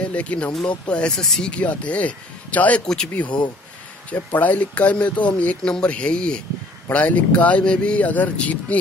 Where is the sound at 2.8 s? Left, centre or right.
Centre.